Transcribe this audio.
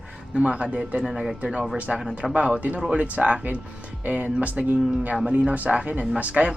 Ng mga kadete na nag-turnover sa akin ng trabaho, tinuro ulit sa akin and mas naging malinaw sa akin and mas kayang.